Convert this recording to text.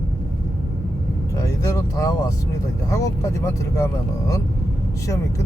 자, 이대로 다 왔습니다. 이제 학원까지만 들어가면은 시험이 끝.